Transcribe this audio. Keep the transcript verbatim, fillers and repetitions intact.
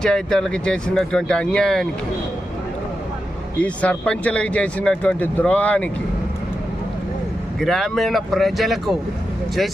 పంచాయతీలకు చేసినటువంటి అన్యాయానికి, ఈ సర్పంచులకు చేసినటువంటి ద్రోహానికి, గ్రామీణ ప్రజలకు చేసి.